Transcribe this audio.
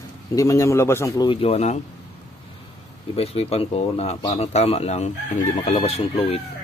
Hindi man yan malabas ang fluid gawa ng iba-scripan ko na parang tama lang, hindi makalabas yung fluid.